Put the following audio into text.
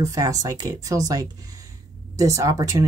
Fast. Like it feels like this opportunity.